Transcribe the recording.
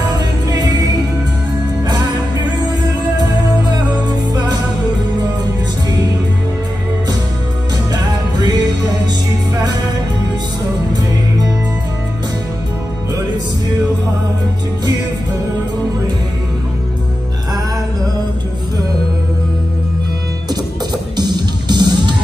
Me, I knew the love of a father runs deep, and I prayed that she'd find her someday. But it's still hard to give her away. I loved her first.